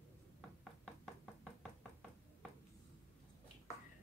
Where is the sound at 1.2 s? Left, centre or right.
Centre.